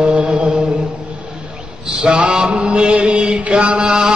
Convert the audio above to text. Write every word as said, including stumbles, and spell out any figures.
S'americana.